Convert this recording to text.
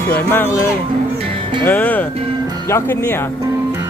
สวยมากเลย เออ ยกขึ้นเนี่ยเหรอ?